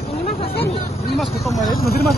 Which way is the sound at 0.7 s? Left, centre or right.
Left.